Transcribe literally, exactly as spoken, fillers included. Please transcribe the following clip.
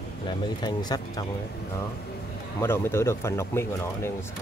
Là mấy cái thanh sắt trong đấy. Đó, bắt đầu mới tới được phần nọc mịn của nó nên.